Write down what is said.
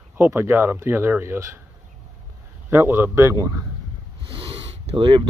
Hope I got him. Yeah, there he is. That was a big one. So they've